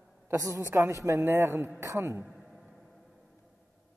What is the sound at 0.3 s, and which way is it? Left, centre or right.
A man's voice, right.